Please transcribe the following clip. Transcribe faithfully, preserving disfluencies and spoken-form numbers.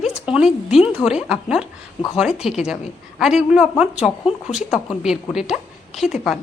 বীজ অনেক দিন ধরে আপনার ঘরে থেকে যাবে, আর এগুলো আপনার যখন খুশি তখন বের করে এটা খেতে পারবেন।